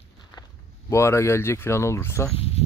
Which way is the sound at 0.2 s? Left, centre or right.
Left.